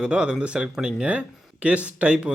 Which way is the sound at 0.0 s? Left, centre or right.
Right.